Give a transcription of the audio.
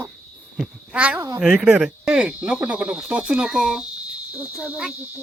ए, इकडे रे. ए, नको नको नको, टोचू नको.